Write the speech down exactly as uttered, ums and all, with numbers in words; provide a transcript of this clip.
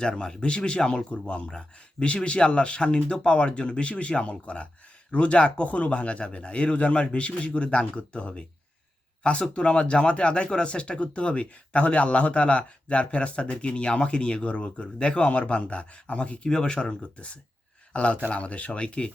রোজার মাস বেশি বেশি আমল করব আমরা, বেশি বেশি আল্লাহর সান্নিধ্য পাওয়ার জন্য বেশি বেশি আমল করা। রোজা কখনো ভাঙা যাবে না। এই রোজার মাস বেশি বেশি করে দান করতে হবে, পাঁচ ওয়াক্ত নামাজ জামাতে আদায় করার চেষ্টা করতে হবে। তাহলে আল্লাহ তাআলা যার ফেরেশতাদেরকে নিয়ে আমাকে নিয়ে গর্ব করবে, দেখো আমার বান্দা আমাকে কীভাবে স্মরণ করতেছে। আল্লাহ তাআলা আমাদের সবাইকে।